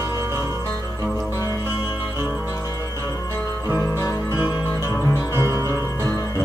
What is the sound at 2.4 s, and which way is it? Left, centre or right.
Music, left.